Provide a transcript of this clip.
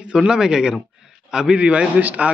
सुनना मैं क्या कह रहा हूँ, अभी रिवाइव लिस्ट आ।